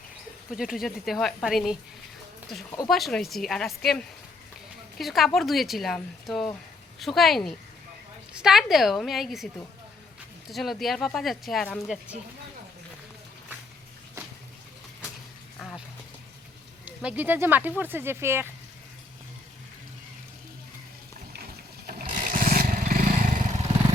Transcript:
পুজো টুজো দিতে হয় পারিনি, তো উপাস রয়েছি। আর আজকে কিছু কাপড় ধুয়েছিলাম, তো শুকায়নি। স্টার্ট দেও, আমি আই গেছি তো। তো চলো, দিয়ার পাপা যাচ্ছে আর আমি যাচ্ছি। আর গীতার যে মাটি পড়ছে যে ফেক।